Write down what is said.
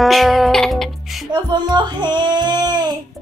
Eu vou morrer.